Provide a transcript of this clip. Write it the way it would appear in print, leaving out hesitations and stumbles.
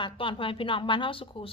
ากต้อนพ่อแม่พี่น้องบ้านเฮาสุผู้